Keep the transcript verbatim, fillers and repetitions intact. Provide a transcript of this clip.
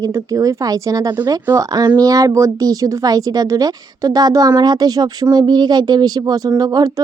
কিন্তু কেউই পাইছে না দাদুরে। তো আমি আর বদ্দি শুধু পাইছি দাদুরে। তো দাদু আমার হাতে সবসময় বিড়ি খাইতে বেশি পছন্দ করতো।